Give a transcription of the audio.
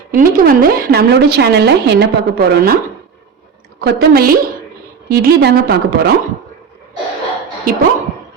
இன்னைக்கு வந்து நம்மளோட சேனலில் என்ன பார்க்க போகிறோம்னா கொத்தமல்லி இட்லி தாங்க பார்க்க போகிறோம். இப்போ